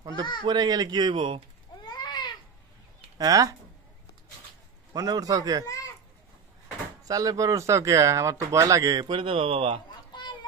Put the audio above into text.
তো পড়ে গেলে কি হইব? হ্যাঁ, মনে উঠছাও কে? চালের পর উঠছাও কে? আমার তো ভয় লাগে, পড়ে যাবো বাবা।